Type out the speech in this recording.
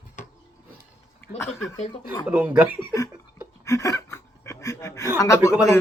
Malunggay. Ang Sabi ko.